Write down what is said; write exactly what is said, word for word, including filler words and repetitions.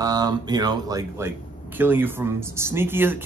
Um, you know, like, like killing you from sneaky,